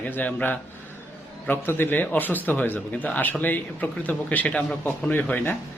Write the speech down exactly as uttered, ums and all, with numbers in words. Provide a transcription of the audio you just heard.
যে আমরা রক্ত দিলে অসুস্থ হয়ে যাব, কিন্তু আসলেই প্রকৃতপক্ষে সেটা আমরা কখনোই হয় না।